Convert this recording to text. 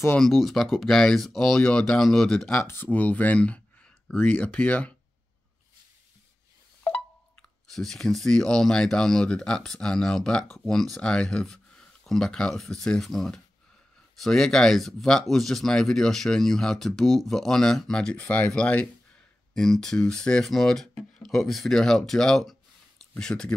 Phone boots back up, guys, all your downloaded apps will then reappear. So as you can see, all my downloaded apps are now back once I have come back out of the safe mode. So yeah guys, that was just my video showing you how to boot the Honor Magic 5 Lite into safe mode. Hope this video helped you out. Be sure to give